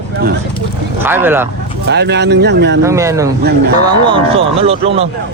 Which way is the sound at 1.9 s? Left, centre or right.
Right.